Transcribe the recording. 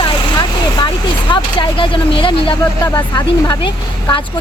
ঘাটে, বাড়িতে সব জায়গায় যেন মেয়েরা নিরাপত্তা বা স্বাধীনভাবে কাজ।